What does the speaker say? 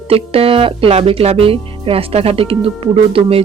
প্রত্যেকটা ক্লাবে ক্লাবে রাস্তাঘাটে কিন্তু পুরো দমে।